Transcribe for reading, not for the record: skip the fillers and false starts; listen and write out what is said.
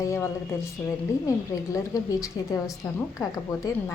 అయ్యే వాళ్ళకి తెలుస్తుందండి. మేము రెగ్యులర్గా బీచ్కి అయితే వస్తాము. కాకపోతే.